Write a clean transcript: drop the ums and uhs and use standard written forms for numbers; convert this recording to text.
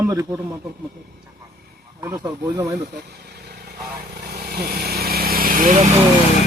Reporter మాట్లాడుతున్నా sir. అయిందా sir భోజనం అయిందా సార్? గోదాము.